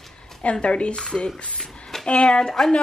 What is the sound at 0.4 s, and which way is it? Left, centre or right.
Speech, left.